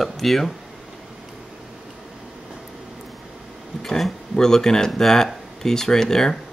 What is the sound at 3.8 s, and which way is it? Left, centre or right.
Speech, centre.